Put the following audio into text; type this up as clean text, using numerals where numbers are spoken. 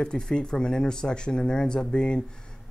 50 feet from an intersection and there ends up being